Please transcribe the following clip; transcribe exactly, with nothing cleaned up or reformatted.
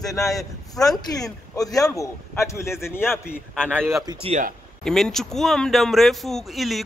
Naye Franklin Odhiambo atueleze ni yapi anayoyapitia. Imenichukua muda mrefu ili.